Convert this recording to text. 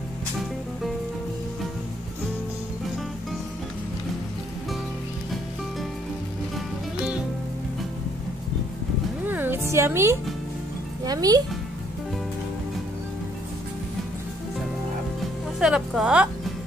It's yummy? Yummy? Sarap. Masarap ka?